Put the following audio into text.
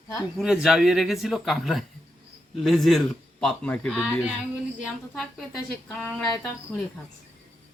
কুকুরে জাবিয়ে রেখেছিল, কাঁকড়ায় লেজের পাতনা কেটে দিয়েছে। আমি বলি জ্যান্ত থাকবে, তা সে কাঁকড়ায় তার খুঁড়ে খাচ্ছে।